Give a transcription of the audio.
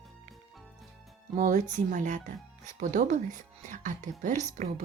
Молодці, малята! Сподобалось? А тепер спробуємо.